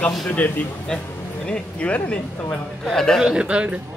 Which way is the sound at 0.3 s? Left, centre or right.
Left.